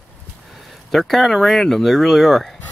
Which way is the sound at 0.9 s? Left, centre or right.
Centre.